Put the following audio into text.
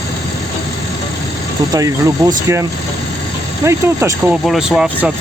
Tutaj w Lubuskiem. No i tu też koło Bolesławca.